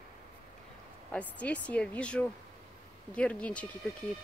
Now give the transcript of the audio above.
А здесь я вижу георгинчики какие-то.